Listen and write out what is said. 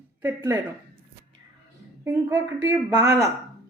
తిట్టలేను. ఇంకొకటి బాధ.